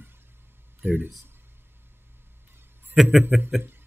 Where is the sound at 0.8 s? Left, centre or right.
Right.